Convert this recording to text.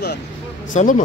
Salı mı?